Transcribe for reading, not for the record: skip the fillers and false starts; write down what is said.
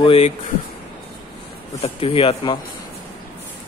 वो एक भटकती हुई आत्मा।